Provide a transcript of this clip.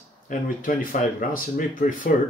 and with 25 grams, and we prefer